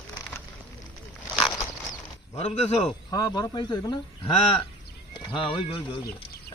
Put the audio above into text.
বরফ দেছো? হ্যাঁ, বরফ পাইতে হইবে না। হ্যাঁ হ্যাঁ, ওই ওই ওই।